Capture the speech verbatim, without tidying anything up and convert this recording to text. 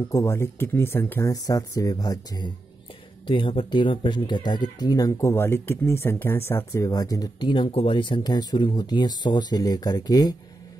अंकों वाली कितनी संख्याएं सात से विभाज्य हैं? तो यहाँ पर तेरहवां प्रश्न कहता है कि तीन अंकों वाली कितनी संख्याएं सात से विभाज्य हैं। तो तीन अंकों वाली संख्याएं शुरू होती हैं सौ से लेकर के।